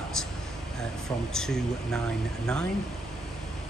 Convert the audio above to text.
From 299.